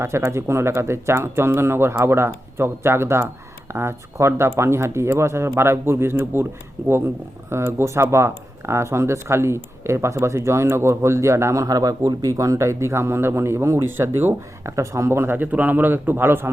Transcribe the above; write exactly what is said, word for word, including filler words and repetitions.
কাছাকাছি কোনো এলাকাতে চন্দননগর, হাবড়া, চাকদা, খড়দা, পানিহাটি, এবার বারুইপুর, বিষ্ণুপুর, গোসাবা, সন্দেশখালি, এর পাশাপাশি জয়নগর, হলদিয়া, ডায়মন্ড হারবার, কুলপি, কন্টাই, দীঘা, মন্দারমণি এবং উড়িষ্যার দিকেও একটা সম্ভাবনা থাকছে। তুলনামূলক একটু ভালো।